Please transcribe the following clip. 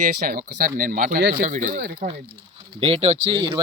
ఒక్కసారి నేను మాట్లాడుతుంటా video. Date వచ్చి 20.